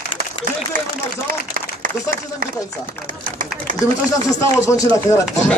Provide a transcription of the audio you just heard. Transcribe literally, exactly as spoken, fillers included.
Dziękuję wam bardzo. Zostańcie z nami do końca. Gdyby coś nam się stało, dzwońcie na karetkę.